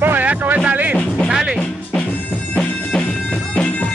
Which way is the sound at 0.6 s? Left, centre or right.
Right.